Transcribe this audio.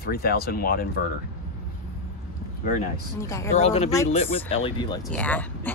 3,000 watt inverter. Very nice. And you got your little lights. They're all going to be lit with LED lights as well.